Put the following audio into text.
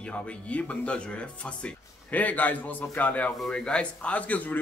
यहाँ पे ये बंदा जो है फंसे। हे गाइस, वो सब क्या हाल है आप लोग? गाइस आज के इस वीडियो।